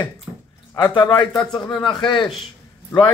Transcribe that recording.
אתה לא היית צריך לנחש. לא.